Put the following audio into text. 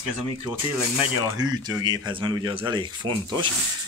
Ez a mikró tényleg megy a hűtőgéphez, mert ugye az elég fontos.